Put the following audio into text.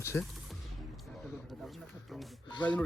আছে।